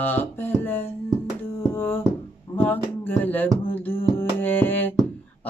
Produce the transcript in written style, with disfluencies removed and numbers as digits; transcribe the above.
පැලැන්දු මංගල මුදුවේ.